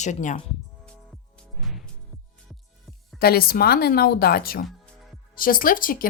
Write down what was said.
Щодня. Талісмани на удачу. Щасливчики.